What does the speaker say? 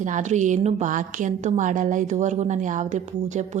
ಆದರೂ ಏನು ಬಾಕಿ ಅಂತೂ ಮಾಡಲ್ಲ. ಇದುವರೆಗೂ ನಾನು ಯಾವುದೇ ಪೂಜೆ.